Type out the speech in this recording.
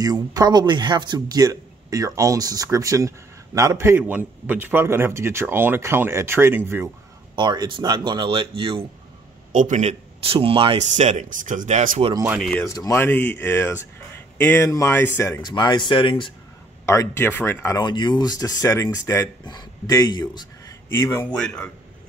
You probably have to get your own subscription, not a paid one, but you're probably going to have to get your own account at TradingView, or it's not going to let you open it to my settings, because that's where the money is. The money is in my settings. My settings are different. I don't use the settings that they use. Even with